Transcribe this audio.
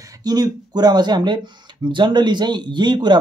यिनी कुरामा चाहिँ हामीले जनरली चाहिँ यही कुरा।